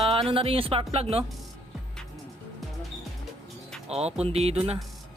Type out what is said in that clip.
Ano na rin yung spark plug, no? Oo, pundido na.